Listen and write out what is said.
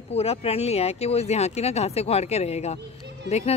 पूरा प्रण लिया है कि वो यहाँ की ना घासें उखाड़ के रहेगा। देखना।